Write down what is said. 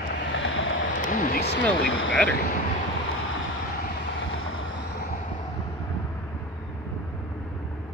Ooh, these smell even better.